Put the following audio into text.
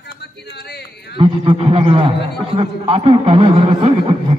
बीच जो खेला गया उसमें आते ही पहले ओवर में 2 विकेट।